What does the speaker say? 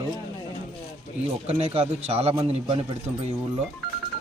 ఈ ఒక్కనే కాదు, చాలామందిని ఇబ్బంది పెడుతుండ్రు ఈ ఊళ్ళో.